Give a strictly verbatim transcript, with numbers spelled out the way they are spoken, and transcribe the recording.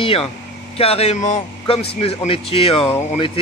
Carrément, comme si on était, euh, on était.